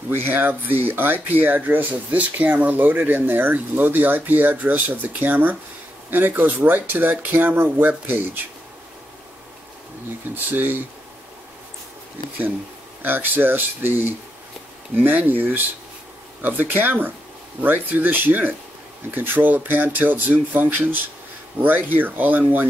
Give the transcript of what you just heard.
We have the IP address of this camera loaded in there. You load the IP address of the camera, and it goes right to that camera web page. And you can see you can access the menus of the camera right through this unit and control the pan, tilt, zoom functions right here, all in one.